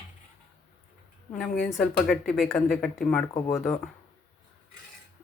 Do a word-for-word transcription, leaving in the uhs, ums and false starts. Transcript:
ನಮಗೇನು ಸ್ವಲ್ಪ ಗಟ್ಟಿ ಬೇಕಂದರೆ ಗಟ್ಟಿ ಮಾಡ್ಕೋಬೋದು.